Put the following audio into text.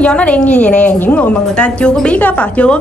Do nó đen như vậy nè, những người mà người ta chưa có biết á và chưa có.